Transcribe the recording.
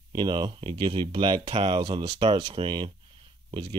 You know, it gives me black tiles on the start screen, which gives